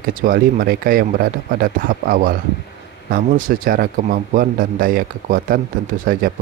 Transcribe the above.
Kecuali mereka yang berada pada tahap awal. Namun secara kemampuan dan daya kekuatan tentu saja.